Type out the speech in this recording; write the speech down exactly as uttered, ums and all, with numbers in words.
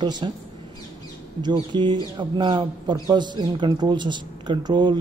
हैं जो कि अपना purpose in control control.